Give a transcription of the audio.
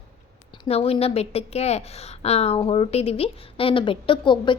ನಾವು ಇನ್ನು ಬೆಟ್ಟಕ್ಕೆ ಹೊರಟಿದ್ದೀವಿ. ಇನ್ನು ಬೆಟ್ಟಕ್ಕೆ ಹೋಗ್ಬೇಕು.